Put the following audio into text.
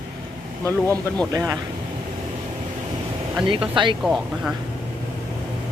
มารวมกันหมดเลยค่ะ อันนี้ก็ไส้กรอกนะคะ